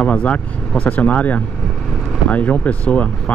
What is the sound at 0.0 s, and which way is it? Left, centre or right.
Speech, centre.